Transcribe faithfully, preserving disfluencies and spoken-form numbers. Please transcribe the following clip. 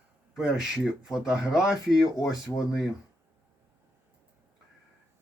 Перші фотографії, ось вони.